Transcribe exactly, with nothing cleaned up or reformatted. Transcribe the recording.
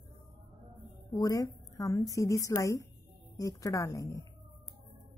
पूरे हम सीधी सिलाई एक चढ़ा लेंगे।